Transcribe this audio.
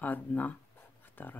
1/2.